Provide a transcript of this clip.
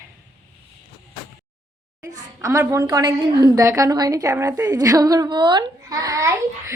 আমার বোনকে অনেকদিন দেখানো হয়নি ক্যামেরাতে, এই যে আমার বোন। হাই।